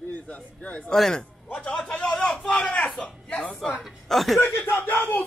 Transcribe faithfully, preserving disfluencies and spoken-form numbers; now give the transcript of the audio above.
Jesus Christ. What do you mean? Watch out, watch out, yo, yo, follow me, sir. Yes, man. Pick it up, double.